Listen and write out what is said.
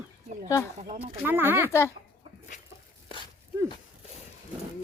Rồi. Nè.